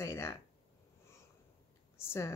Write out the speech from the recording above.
Say that. So.